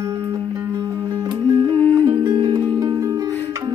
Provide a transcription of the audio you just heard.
(no speech)